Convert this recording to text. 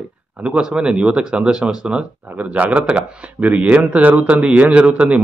అందుకోసమే నేను యువతకు సందేశం ఇస్తున్నాను, జాగ్రత్తగా మీరు ఎంత జరుగుతుంది, ఏం జరుగుతుంది.